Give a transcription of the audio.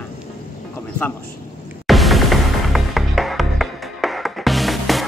Comenzamos.